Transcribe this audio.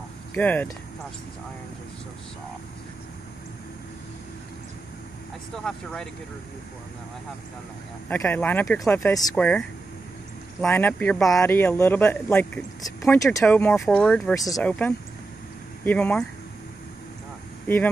Good. Gosh, these irons are so soft. I still have to write a good review for them, though. I haven't done that yet. Okay, line up your club face square. Line up your body a little bit, like point your toe more forward versus open. Even more. Even.